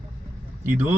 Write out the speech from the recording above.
ಇದು.